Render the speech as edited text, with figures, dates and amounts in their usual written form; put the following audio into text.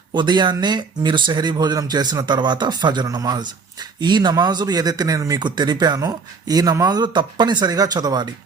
ఉదయాన్నే మీరు సెహరీ భోజనం చేసిన తర్వాత ఫజర్ నమాజ్. ఈ నమాజులు ఏదైతే నేను మీకు తెలిపానో ఈ నమాజులు తప్పనిసరిగా చదవాలి.